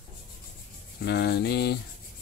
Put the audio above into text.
Nah, ini.